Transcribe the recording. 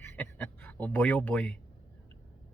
O boy-boy.